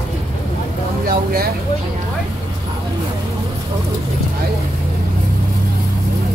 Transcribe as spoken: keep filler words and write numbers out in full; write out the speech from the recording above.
咁幼嘅。係。